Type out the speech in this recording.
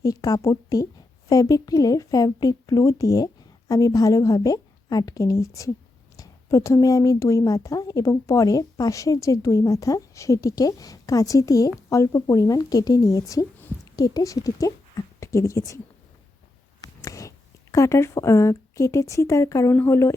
এই কাপড়টি ফেভিক্রিলের fabric glue দিয়ে আমি ভালোভাবে আটকে নিচ্ছি। প্রথমে আমি দুই মাথা এবং পরে পাশের যে দুই মাথা সেটিকে কাঁচি দিয়ে অল্প পরিমাণ কেটে নিয়েছি, কেটে সেটিকে আটকে দিয়েছি। কেটেছি তার কারণ হলো।